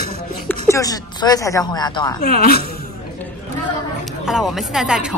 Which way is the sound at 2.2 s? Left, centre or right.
Left.